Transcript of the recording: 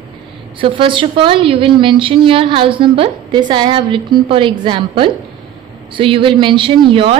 So first of all, you will mention your house number. This I have written for example. So you will mention your